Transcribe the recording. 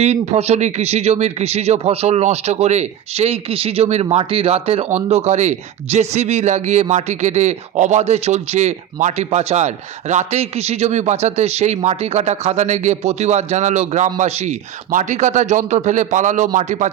তিন ফসলি কৃষিজমির কৃষিজ ফসল নষ্ট করে সেই কৃষিজমির মাটি রাতের অন্ধকারে জেসিবি লাগিয়ে মাটি কেটে অবাধে চলছে মাটি পাচার। রাতেই কৃষিজমি বাঁচাতে সেই মাটি কাটা খাদানে গিয়ে প্রতিবাদ জানালো গ্রামবাসী। মাটি কাটা যন্ত্র ফেলে পালালো মাটি পাচার।